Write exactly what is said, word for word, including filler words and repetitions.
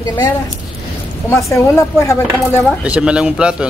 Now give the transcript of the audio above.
Primera. Como hace una, pues, a ver cómo le va. Échemela en un plato.